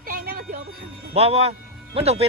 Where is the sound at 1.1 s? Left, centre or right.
Right.